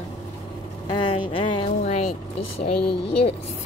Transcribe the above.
And I wanted to show you.